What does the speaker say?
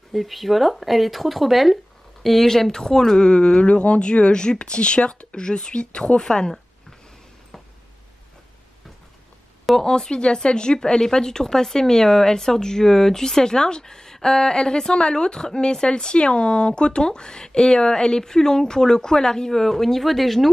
Et puis voilà, elle est trop trop belle. Et j'aime trop le rendu jupe t-shirt, je suis trop fan. Bon, ensuite il y a cette jupe, elle est pas du tout repassée mais elle sort du sèche-linge. Elle ressemble à l'autre mais celle-ci est en coton et elle est plus longue pour le coup, elle arrive au niveau des genoux.